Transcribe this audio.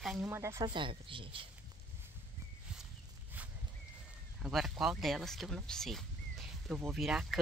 Tá em uma dessas árvores, gente. Agora, qual delas que eu não sei. Eu vou virar a